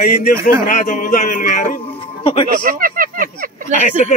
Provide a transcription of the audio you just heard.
Indian from na jong ja mel.